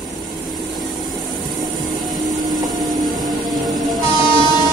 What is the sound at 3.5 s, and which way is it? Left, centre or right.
Music, centre.